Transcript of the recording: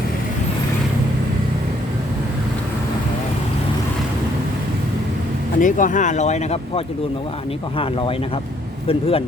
อันนี้ก็500นะครับ พ่อจรูนบอกว่าอันนี้ก็500นะครับ เพื่อนๆ